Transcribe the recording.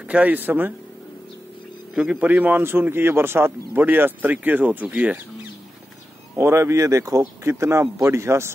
क्या इस समय, क्योंकि प्री मानसून की ये बरसात बढ़िया तरीके से हो चुकी है। और अब ये देखो कितना बढ़िया।